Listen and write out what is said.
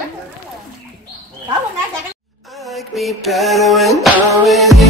I like me better when I'm with you.